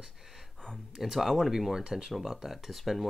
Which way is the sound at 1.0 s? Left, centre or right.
Centre.